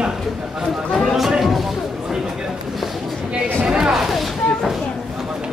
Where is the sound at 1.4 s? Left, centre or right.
Centre.